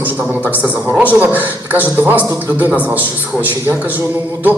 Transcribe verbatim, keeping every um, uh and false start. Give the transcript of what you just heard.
Що там воно так все загорожено. І каже, до вас тут людина з вас щось хоче. Я кажу, ну, ну добре.